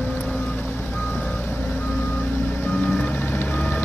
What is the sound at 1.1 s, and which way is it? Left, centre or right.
Reversing beeps, left.